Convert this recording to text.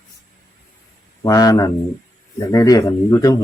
ว่านั่นอยากได้เลขกันอยู่เทิง